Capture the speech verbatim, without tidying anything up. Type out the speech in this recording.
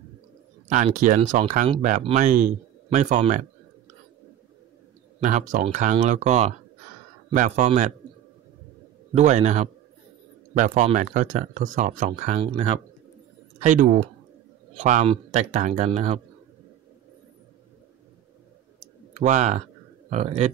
อ่านเขียน สอง ครั้งแบบไม่ไม่ format นะครับ สอง ครั้งแล้วก็แบบ format ด้วยนะครับ แบบ format ก็จะทดสอบ สอง ครั้งนะครับ ให้ดูความแตกต่างกันนะครับ ว่าเอ่อ